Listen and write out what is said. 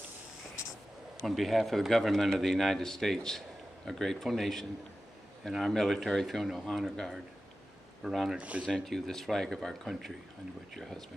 On behalf of the government of the United States, a grateful nation, and our military funeral honor guard, we're honored to present you this flag of our country under which your husband.